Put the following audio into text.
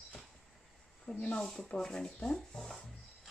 கொஞ்சமாக உப்பு போடுறேன் இப்போ.